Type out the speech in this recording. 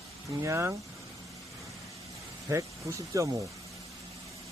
중량 190.5.